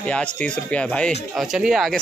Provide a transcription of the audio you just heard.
प्याज 30 रुपया है भाई। और चलिए आगे।